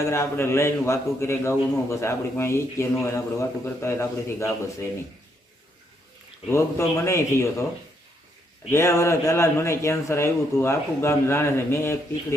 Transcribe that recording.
આપણે લઈને વાતું કરીએ ગાવું ન બસ, આપણી પાસે ઈ કે ન હોય ને આપણે વાતું કરતા હોય તો આપણેથી ગા બસે નહીં. રોગ તો મને થયો હતો. 2 વર્ષ પહેલાં જ મને કેન્સર આવ્યું હતું, આખું ગામ જાણે છે. મેં એક ટીકડી.